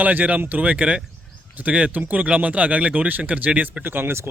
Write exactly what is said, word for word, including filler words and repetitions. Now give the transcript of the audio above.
ಜಯರಾಮ್ ತುರುವೇಕೆರೆ ಜೊತೆಗೆ ತುಮಕೂರು ಗ್ರಾಮಾಂತರ ಆಗಾಗಲೇ Gowrishankar J D S ಬಿಟ್ಟು ಕಾಂಗ್ರೆಸ್.